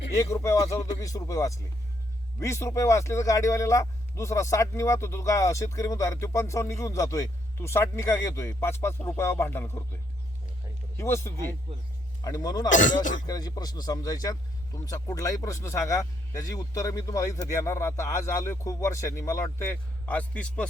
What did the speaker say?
1 रुपया वाचवलं तर 20 रुपये वाचले. 20 रुपये वाचले तर गाडीवाल्याला दुसरा 60 नि वाहतो तो का शेतकरी म्हणतो, अरे तो 55 घेऊन जातोय, तू 60 का घेतोय? 5-5 रुपयावर भांडण करतोय. ही वस्तुस्थिती आहे. आणि म्हणून आपल्याला शेतकऱ्याचे प्रश्न समजायच्यात. तुमचा कुठलाही प्रश्न सांगा, त्याची उत्तरं मी तुम्हाला इथं देणार. आता आज आलोय खूप वर्षांनी, मला वाटते आज 30.